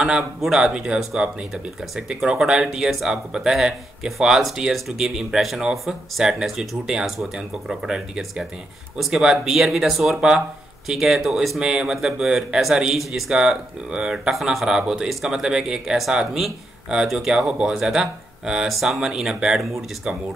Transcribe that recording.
बूढ़ा आदमी जो है उसको आप नहीं तब्दील कर सकते। क्रोकोडाइल टीयर्स आपको पता है कि false tears to give impression of sadness, जो झूठे आंसू होते हैं उनको क्रोकोडाइल टीयर्स कहते हैं। उसके बाद beer with a सोर पा, ठीक है, तो इसमें मतलब ऐसा रीछ जिसका टखना ख़राब हो, तो इसका मतलब है कि एक ऐसा आदमी जो क्या हो बहुत ज़्यादा someone in a bad mood, जिसका मूड।